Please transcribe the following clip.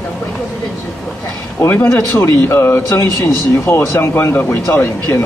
会又是认知作战？我们一般在处理争议讯息或相关的伪造的影片。